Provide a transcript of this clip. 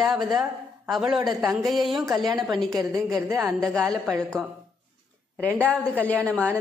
ரெண்டாவதா அவளோட தங்கையையும் கல்யாணம் பண்ணிக்கிறதுங்கிறது அந்த கால பழக்கம். ரெண்டாவது கல்யாணமான.